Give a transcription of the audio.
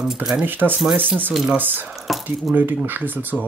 Trenne ich das meistens und lasse die unnötigen Schlüssel zu Hause.